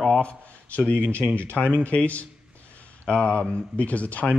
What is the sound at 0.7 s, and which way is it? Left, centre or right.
Speech, left.